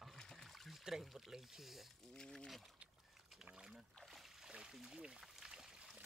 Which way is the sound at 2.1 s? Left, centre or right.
Centre.